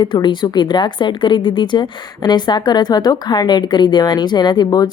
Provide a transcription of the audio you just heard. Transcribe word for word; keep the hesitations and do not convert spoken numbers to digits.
થોડી સૂકી દ્રાક્ષ એડ કરી દીધી છે અને સાકર અથવા તો ખાંડ એડ કરી દેવાની છે. એનાથી બહુ જ.